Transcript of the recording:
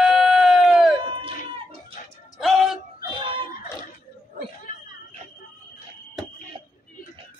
Gerak.